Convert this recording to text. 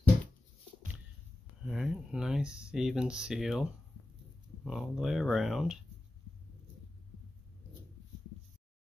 Alright, nice even seal all the way around.